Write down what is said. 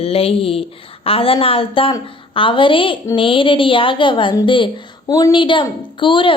இல்லை. அதனால்தான் அவரே நேரடியாக வந்து உன்னிடம் கூற.